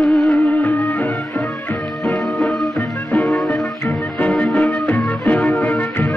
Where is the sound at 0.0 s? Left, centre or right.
Centre.